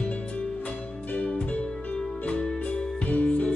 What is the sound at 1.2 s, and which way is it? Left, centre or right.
Music, left.